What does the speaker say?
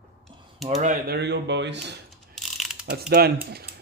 All right, there you go, boys. That's done.